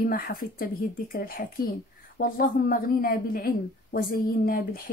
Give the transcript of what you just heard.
بما حفظت به الذكر الحكيم. واللهم اغننا بالعلم وزينا بالحلم.